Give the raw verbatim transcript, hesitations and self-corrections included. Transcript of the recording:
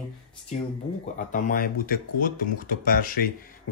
Steelbook, а там має бути код, тому хто перший.